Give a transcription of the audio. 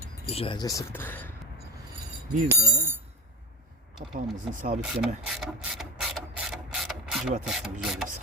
Güzelce sıktık. Bir de kapağımızın sabitleme cıvatasını güzelce sıktık.